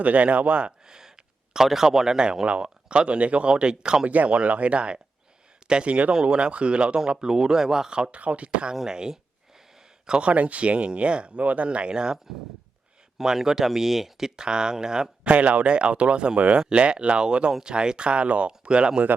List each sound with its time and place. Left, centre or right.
0.0 s speech: right
0.9 s a sound: centre
1.5 s speech: centre; by 3.5 s right
3.5 s speech: right
4.0 s speech: right
8.2 s speech: right
8.9 s speech: centre
10.1 s speech: right
15.3 s speech: right